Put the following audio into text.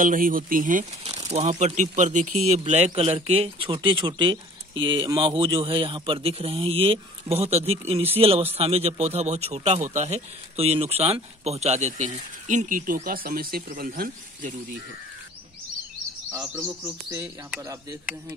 रही होती हैं, वहाँ पर टिप पर देखिए ये ब्लैक कलर के छोटे छोटे ये माहू जो है यहाँ पर दिख रहे हैं। ये बहुत अधिक इनिशियल अवस्था में जब पौधा बहुत छोटा होता है तो ये नुकसान पहुंचा देते हैं। इन कीटों का समय से प्रबंधन जरूरी है। प्रमुख रूप से यहाँ पर आप देख रहे हैं।